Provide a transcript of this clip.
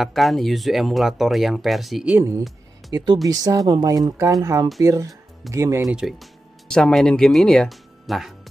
Akan Yuzu emulator yang versi ini itu bisa memainkan hampir game yang ini cuy. Bisa mainin game ini ya. Nah,